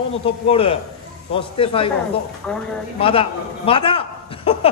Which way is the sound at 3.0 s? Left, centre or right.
Centre.